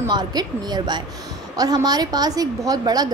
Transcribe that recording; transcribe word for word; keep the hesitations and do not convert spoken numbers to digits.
Market nearby. और हमारे पास एक बहुत बड़ा।